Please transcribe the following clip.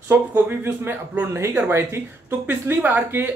Soft copy भी उसमें upload नहीं करवाई थी। तो पिछली बार के